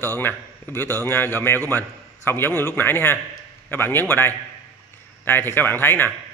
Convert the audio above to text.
Tượng nè, cái biểu tượng Gmail của mình không giống như lúc nãy nữa ha. Các bạn nhấn vào đây. Đây thì các bạn thấy nè.